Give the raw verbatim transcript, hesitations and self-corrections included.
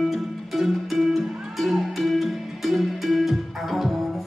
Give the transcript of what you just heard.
I wanna.